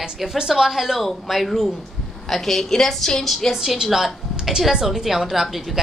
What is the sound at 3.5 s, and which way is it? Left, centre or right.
A woman's voice, centre.